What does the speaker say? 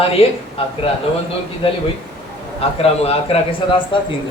आणि 1 11. 9 आणि 2 किती झाले भाई? 11. मग 11 कशात असतात?